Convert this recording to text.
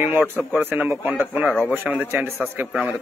WhatsApp করে সেই number contact করুন। আর অবশ্যই আমাদের চ্যানেলটি সাবস্ক্রাইব করে আমাদের।